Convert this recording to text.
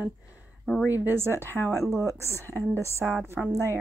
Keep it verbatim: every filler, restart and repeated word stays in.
Revisit how it looks and decide from there.